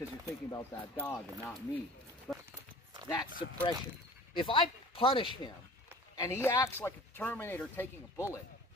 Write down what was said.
Because you're thinking about that dog and not me. But that suppression. If I punish him and he acts like a Terminator taking a bullet,